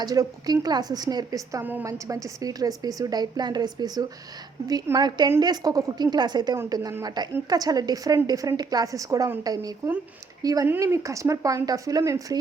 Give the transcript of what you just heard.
మధ్యలో cooking classes నేర్పిస్తాము. మంచి మంచి sweet recipes, diet plan recipes. మనకు 10 డేస్కి ఒక కుకింగ్ క్లాస్ అయితే ఉంటుందన్నమాట. ఇంకా చాలా different different classes కూడా ఉంటాయి మీకు. ఇవన్నీ మీ customer point of వ్యూలో మేము ఫ్రీ.